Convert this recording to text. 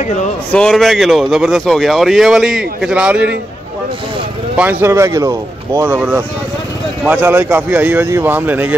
100 रुपये किलो, ज़बरदस्त हो गया। और ये वाली कचनार जी 500 रुपये किलो, बहुत ज़बरदस्त माशाल्लाह। काफ़ी आई हुई है जी अवाम लेने के।